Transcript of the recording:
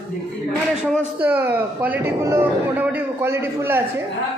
মানে সমস্ত কোয়ালিটিগুলো মোটামুটি কোয়ালিটিফুল আছে।